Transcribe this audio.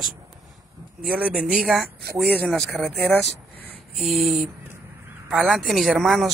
Dios les bendiga, cuídense en las carreteras y pa'lante, mis hermanos.